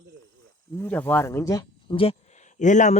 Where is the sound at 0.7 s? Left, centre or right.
Left.